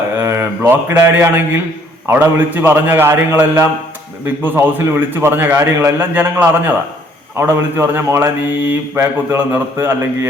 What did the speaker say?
Block daddy ആണെങ്കിൽ അവിടെ വിളിച്ച് പറഞ്ഞ കാര്യങ്ങളെല്ലാം, ബിഗ് ബോസ് ഹൗസിൽ വിളിച്ച് പറഞ്ഞ കാര്യങ്ങളെല്ലാം ജനങ്ങൾ അറിഞ്ഞതാ. അവിടെ വിളിച്ച് പറഞ്ഞ മോളെ നീ ഈ പേക്കുത്തുകൾ നിർത്ത്, അല്ലെങ്കിൽ